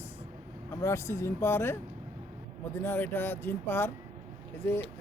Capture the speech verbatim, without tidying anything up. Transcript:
আমরা আসছি জিন পাহাড়ে, মদিনার এটা জিন পাহাড়। এই যে।